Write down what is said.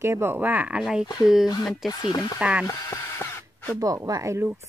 แกบอกว่าอะไรคือมันจะสีน้ำตาล ก็บอกว่าไอ้ลูก